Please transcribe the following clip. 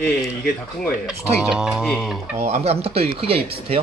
예, 이게 다 큰 거예요. 수탉이죠? 예. 암탉도 이게 크기가 비슷해요?